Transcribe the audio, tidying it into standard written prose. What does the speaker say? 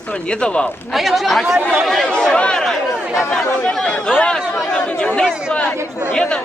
Не давал. Еще раз. Дозвіл на будівництво не давал.